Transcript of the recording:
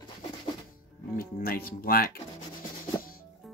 Make them nice and black.